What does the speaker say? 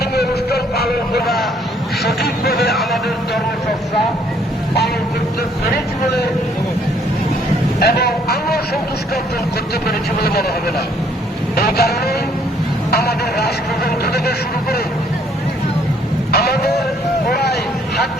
অনুষ্ঠান পালন করা সঠিকভাবে আমাদের ধর্মচর্চা পালন করতে পেরেছি বলে এবং আল্লাহ সন্তুষ্ট অর্জন করতে পেরেছি বলে মনে হবে না। এই কারণে আমাদের রাষ্ট্রযন্ত্র থেকে শুরু করে আমাদের প্রায় হাত।